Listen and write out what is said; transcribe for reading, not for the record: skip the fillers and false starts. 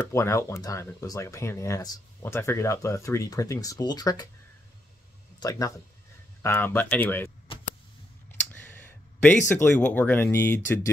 One out one time. It was like a pain in the ass. Once I figured out the 3D printing spool trick, it's like nothing. But anyway, basically what we're going to need to do.